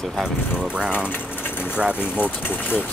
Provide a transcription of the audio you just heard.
Of having to go around and grabbing multiple trips.